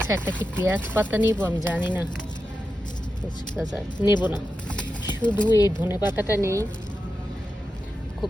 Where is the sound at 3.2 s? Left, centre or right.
Centre.